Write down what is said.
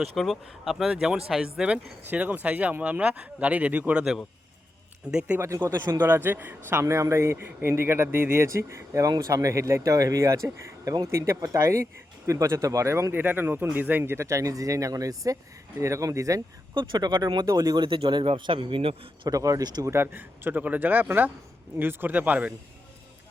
করবো। আপনাদের যেমন সাইজ দেবেন সেরকম সাইজে আমরা গাড়ি রেডি করে দেবো। দেখতেই পাচ্ছেন কত সুন্দর আছে। সামনে আমরা এই ইন্ডিকেটার দিয়ে দিয়েছি এবং সামনে হেডলাইটটাও হেভি আছে এবং তিনটে টায়ারই 375 12। এবং এটা একটা নতুন ডিজাইন, যেটা চাইনিজ ডিজাইন এখন এসেছে, এরকম ডিজাইন খুব ছোটোখাটোর মধ্যে অলিগলিতে জলের ব্যবসা, বিভিন্ন ছোটোখাটো ডিস্ট্রিবিউটার, ছোটোখাটো জায়গায় আপনারা ইউজ করতে পারবেন।